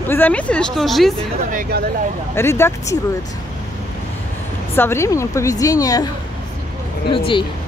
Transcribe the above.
Вы заметили, что жизнь редактирует со временем поведение людей?